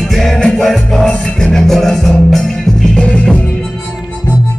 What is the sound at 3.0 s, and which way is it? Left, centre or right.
Music, left.